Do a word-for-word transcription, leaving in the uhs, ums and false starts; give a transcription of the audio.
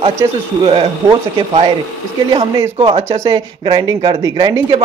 अच्छे से हो सके फायर, इसके लिए हमने इसको अच्छे से ग्राइंडिंग कर दी। ग्राइंडिंग के बाद।